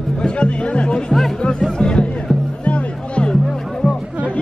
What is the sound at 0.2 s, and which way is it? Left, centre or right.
Speech, left.